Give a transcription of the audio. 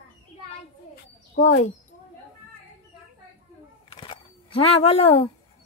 কই? হ্যাঁ বলো।